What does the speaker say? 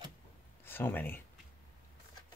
So many.